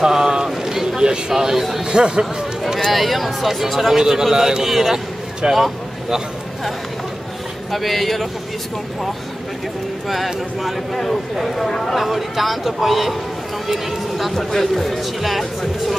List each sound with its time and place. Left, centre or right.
0.0 s a sound: centre
1.3 s a man's voice: centre
1.9 s a man's voice: right
2.8 s speech: centre
3.9 s a man's voice: centre
4.6 s a man's voice: centre
7.7 s speech: centre
10.0 s speech: centre
14.3 s speech: centre